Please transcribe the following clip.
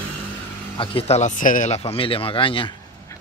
Aquí está la sede de la familia Magaña.